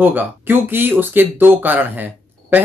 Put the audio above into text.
होगा, क्योंकि उसके दो कारण हैं।